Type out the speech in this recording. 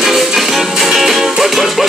(no speech)